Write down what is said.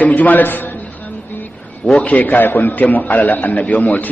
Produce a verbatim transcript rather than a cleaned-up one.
Mu jumalati wo ke kay kon temo ala la annabi o.